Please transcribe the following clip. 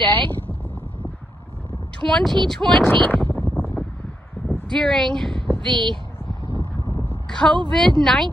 Day 2020, during the COVID-19.